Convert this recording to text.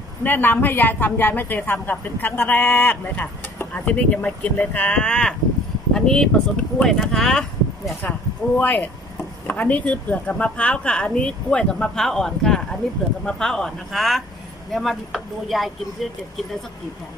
แนะนำให้ยายทำยายไม่เคยทำค่ะเป็นครั้งแรกเลยค่ะที่นี่จะมากินเลยค่ะ อันนี้ผสมกล้วยนะคะเนี่ยค่ะกล้วย อันนี้คือเผือกกับมะพร้าวค่ะอันนี้กล้วยกับมะพร้าวอ่อนค่ะอันนี้เผือกกับมะพร้าวอ่อนนะคะเดี๋ยวมาดูยายกินที่จะกินได้สักกี่แผ่น